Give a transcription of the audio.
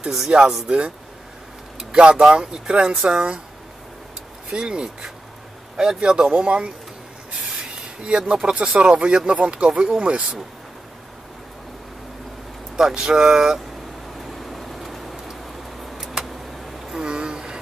Z jazdy gadam i kręcę filmik. A jak wiadomo, mam jednoprocesorowy, jednowątkowy umysł. Także.